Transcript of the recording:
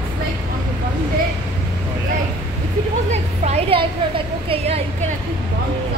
Like on one day. Oh, yeah. Like if it was like Friday, I thought like, okay, yeah, you can at least bunk.